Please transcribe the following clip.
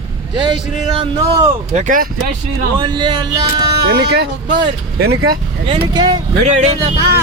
ಜೈ Shriram no. ಯಾಕೆ? ಜೈ Shriram. Only ಅಲ್ಲ. ಏನಕ್ಕೆ? ಅಕ್ಬರ್. ಏನಕ್ಕೆ? ಏನಕ್ಕೆ?